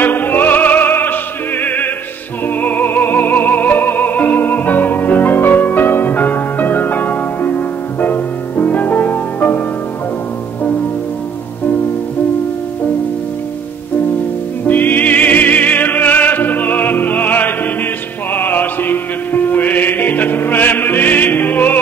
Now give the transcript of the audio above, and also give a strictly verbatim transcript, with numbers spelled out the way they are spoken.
Worship so. Dearest, the night is passing, when it trembling.